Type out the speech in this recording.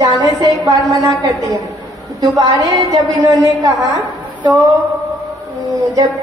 जाने से एक बार मना कर दिया। दोबारा जब इन्होंने कहा तो जब।